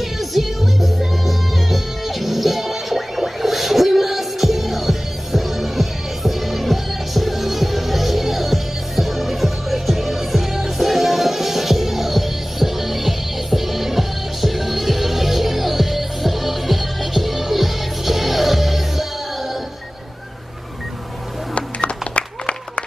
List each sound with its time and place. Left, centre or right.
0.0 s music: centre
21.5 s music: left